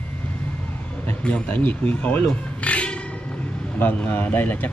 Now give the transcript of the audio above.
Đây, nhôm tản nhiệt nguyên khối luôn. Vâng, đây là chắc.